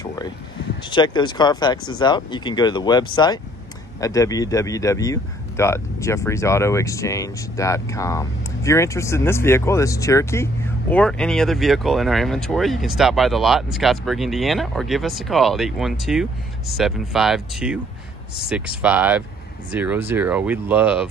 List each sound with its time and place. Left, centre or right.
0.8 s speech: centre
18.8 s speech: centre